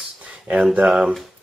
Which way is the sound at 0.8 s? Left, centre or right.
Centre.